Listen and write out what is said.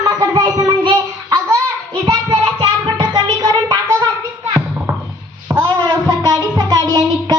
मामाकडे जायचं म्हणजे. अगं, इथं जरा चार बोटं कमी करून टाकं घालतीस का? अहो, सकाळी सकाळी आणि.